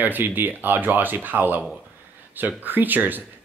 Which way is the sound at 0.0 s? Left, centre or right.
Right.